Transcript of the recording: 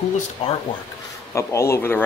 Coolest artwork up all over the